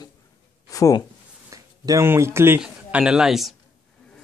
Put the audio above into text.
4. Then we click analyze.